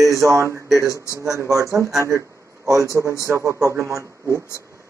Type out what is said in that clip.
Is on data structures and algorithms, and it also consists of a problem on OOPS.